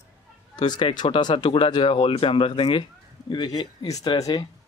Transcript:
तो इसका एक छोटा सा टुकड़ा जो है होल पे हम रख देंगे। ये देखिए इस तरह से।